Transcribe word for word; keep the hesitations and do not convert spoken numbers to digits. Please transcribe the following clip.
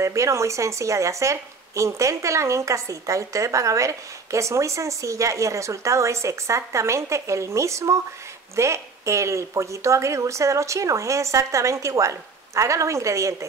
Vieron, muy sencilla de hacer. Inténtenla en casita y ustedes van a ver que es muy sencilla y el resultado es exactamente el mismo de el pollito agridulce de los chinos, es exactamente igual. Hagan los ingredientes.